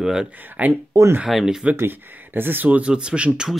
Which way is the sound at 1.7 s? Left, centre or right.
Right.